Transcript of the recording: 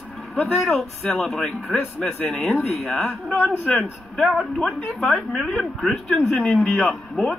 But they don't celebrate Christmas in India. Nonsense! There are 25 million Christians in India, more